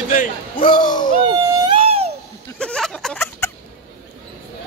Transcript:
Woo!